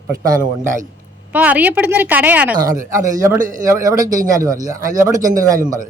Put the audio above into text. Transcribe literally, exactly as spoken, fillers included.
പ്രസ്ഥാനം ഉണ്ടായി. അപ്പോൾ അറിയപ്പെടുന്ന ഒരു കടയാണ്. ആ, അതെ അതെ എവിടെ എ- എവിടെ കഴിഞ്ഞാലും അറിയാം, ആ, എവിടെ ചെന്നിരുന്നാലും പറയും.